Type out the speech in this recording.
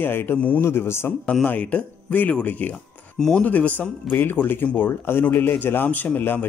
ആയിട്ട് 3 ദിവസം നന്നായിട്ട് വെയിൽ കൊള്ളിക്കുക. 3 ദിവസം വെയിൽ കൊള്ളിക്കുമ്പോൾ അതിനുള്ളിലെ ജലാംശമെല്ലാം